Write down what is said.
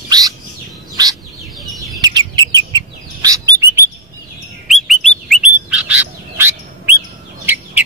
(no speech)